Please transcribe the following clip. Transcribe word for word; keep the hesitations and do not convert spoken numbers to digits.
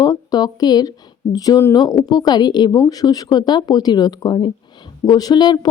ত্বকের জন্য উপকারী এবং শুষ্কতা প্রতিরোধ করে। গোসলের।